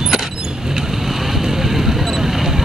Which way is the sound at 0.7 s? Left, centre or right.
Centre.